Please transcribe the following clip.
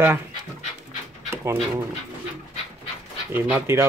Y me ha tirado.